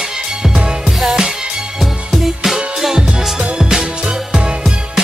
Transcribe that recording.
Control.